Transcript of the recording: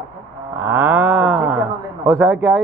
Ah, o sea que hay.